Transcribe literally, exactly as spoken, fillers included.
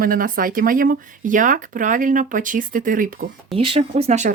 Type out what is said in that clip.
Мене на сайті моєму, як правильно почистити рибку. Ось наша.